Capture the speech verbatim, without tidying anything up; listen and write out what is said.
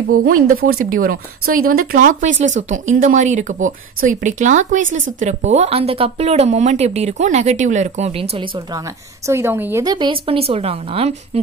போகும், இந்த ஃபோர்ஸ் இப்படி வரும். ஸோ இது வந்து கிளாக் வைஸ்ல சுத்தும் இந்த மாதிரி இருக்கப்போ. ஸோ இப்படி கிளாக் வைஸ்ல சுத்துறப்போ அந்த கப்பலோட மொமெண்ட் எப்படி இருக்கும், நெகட்டிவ்ல இருக்கும் அப்படின்னு சொல்லி சொல்றாங்க. ஸோ இது அவங்க எதை பேஸ் பண்ணி சொல்றாங்கன்னா,